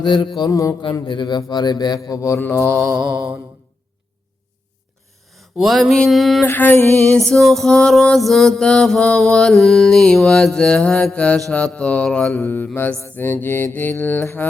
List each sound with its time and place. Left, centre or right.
0.0 s mantra: left
0.5 s mantra: left
1.5 s a man's voice: left
2.4 s mantra: left
2.8 s mantra: centre
5.3 s a sound: centre
6.1 s music: centre
6.4 s mantra: left
7.3 s music: centre
8.6 s mantra: centre
12.4 s mantra: left